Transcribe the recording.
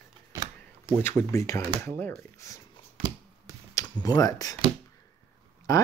which would be kind of hilarious. But I